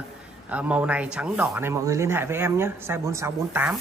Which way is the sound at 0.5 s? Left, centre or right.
Centre.